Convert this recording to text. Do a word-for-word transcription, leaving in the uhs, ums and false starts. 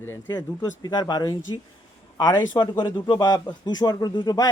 দিলেন, ঠিক আছে? দুটো স্পিকার বারো ইঞ্চি, আড়াইশো ওয়াট করে দুটো বা দুশো ওয়াট করে দুটো বা।